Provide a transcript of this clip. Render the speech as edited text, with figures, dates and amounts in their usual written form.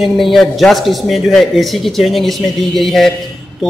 नहीं है, जस्ट इसमें जो है एसी की चेंजिंग इसमें दी गई है। तो।